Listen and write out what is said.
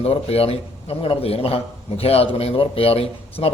సమర్పయామి. గం గణపతయే నమః. ముఖే ఆచమనీయం సమర్పయామి.